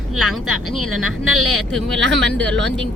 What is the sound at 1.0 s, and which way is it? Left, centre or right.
Speech, right.